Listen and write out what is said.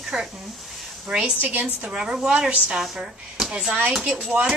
Curtain braced against the rubber water stopper. As I get water